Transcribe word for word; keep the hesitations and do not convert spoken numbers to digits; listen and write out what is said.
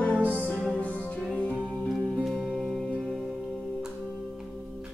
Else's dream.